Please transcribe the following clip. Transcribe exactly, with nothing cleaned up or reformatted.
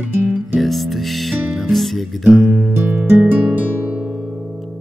Jesteś навсегда.